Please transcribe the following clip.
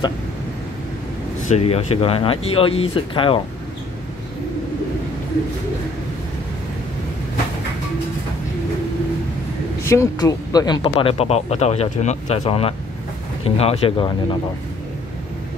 在市里有些个，然后121是开往新竹的用88688，而到小区呢，再上来停靠，谢各位，拜拜。